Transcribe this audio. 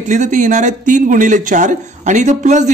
घेतली तर ती येणार आहे 3 गुणिले 4 आणि इथं प्लस.